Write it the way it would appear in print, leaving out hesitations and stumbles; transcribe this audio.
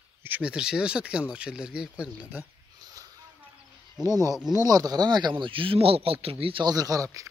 3 метрче өсөт экен, ошол жерлерге эгип койдум эле да. Мунуларды караң, ака, мына жүзүм алып калыптыр быйылчы, азыр карап.